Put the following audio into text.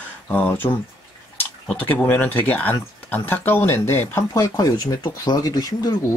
좀 어떻게 보면은 되게 안타까운 애인데, 팜포에콰 요즘에 또 구하기도 힘들고.